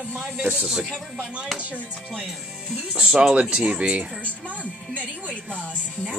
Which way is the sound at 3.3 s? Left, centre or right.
Right.